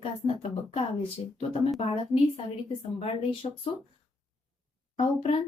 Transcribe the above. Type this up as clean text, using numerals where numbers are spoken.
વિકાસના તબક્કા આવે છે, તો તમે બાળકની સારી રીતે સંભાળ લઈ શકશો. આ ઉપરાંત.